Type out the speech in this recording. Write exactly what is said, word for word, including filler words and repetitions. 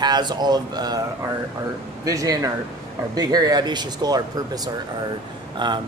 Has all of uh, our, our vision, our, our big, hairy, audacious goal, our purpose, our, our um,